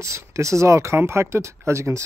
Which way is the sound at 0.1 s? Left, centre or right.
Right.